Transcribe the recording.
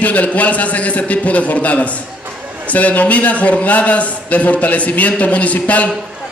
En el cual se hacen este tipo de jornadas. Se denominan jornadas de fortalecimiento municipal.